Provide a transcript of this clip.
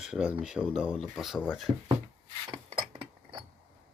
Pierwszy raz mi się udało dopasować.